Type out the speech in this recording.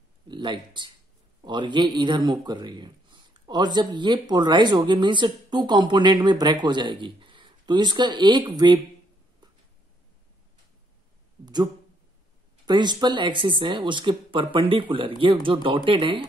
Light, और ये इधर मूव कर रही है। और जब ये पोलराइज होगी, means to component में ब्रेक हो जाएगी, तो इसका एक वेव जो प्रिंसिपल एक्सिस है उसके परपेंडिकुलर, ये जो डॉटेड है।